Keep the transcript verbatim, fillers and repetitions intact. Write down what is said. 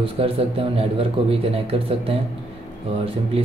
Use कर सकते हैं और नेटवर्क को भी कनेक्ट कर सकते हैं। और सिंपली।